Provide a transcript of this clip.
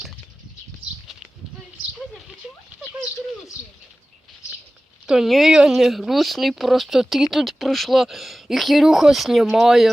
Кузя, почему ты такой грустный? Та ні, я не грустный, просто ти тут прийшла і Кирюха знімає.